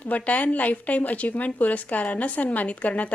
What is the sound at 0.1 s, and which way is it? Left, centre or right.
A woman's voice, left.